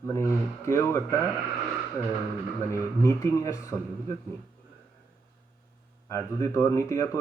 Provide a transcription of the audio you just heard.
মানে কেউ একটা মানে নীতি নিয়ে চলে, বুঝলি নি? আর যদি তোর নীতি এত।